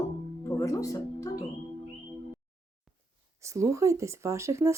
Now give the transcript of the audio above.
Повернувся додому. Слухайтесь ваших.